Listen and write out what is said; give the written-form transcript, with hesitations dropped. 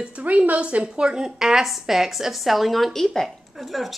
The three most important aspects of selling on eBay. I'd love to.